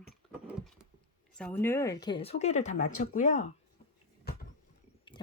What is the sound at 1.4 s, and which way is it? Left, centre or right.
Speech, centre.